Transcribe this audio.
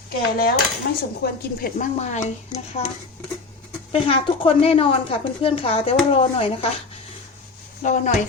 แก่แล้วไม่สมควรกินเผ็ดมากมายนะคะ ไปหาทุกคนแน่นอนค่ะเพื่อนๆค่ะ แต่ว่ารอหน่อยนะคะ รอหน่อย